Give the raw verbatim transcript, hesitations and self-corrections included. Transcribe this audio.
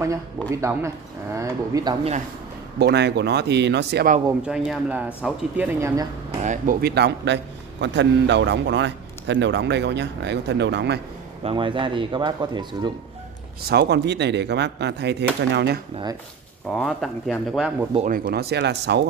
Nhá, bộ vít đóng này. Đấy, bộ vít đóng như này. Bộ này của nó thì nó sẽ bao gồm cho anh em là sáu chi tiết anh em nhé. Đấy, bộ vít đóng đây, con thân đầu đóng của nó này, thân đầu đóng đây các bác nhá. Đấy, con thân đầu đóng này. Và ngoài ra thì các bác có thể sử dụng sáu con vít này để các bác thay thế cho nhau nhé. Đấy, có tặng kèm cho các bác một bộ này của nó sẽ là sáu.